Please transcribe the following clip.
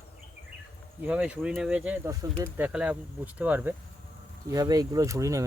কীভাবে ঝুড়ি নেমেছে দর্শকদের দেখালে আপনি বুঝতে পারবে কীভাবে এইগুলো ঝুড়ি নেমে।